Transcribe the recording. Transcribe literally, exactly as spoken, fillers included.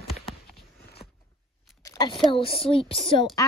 I fell asleep, so I.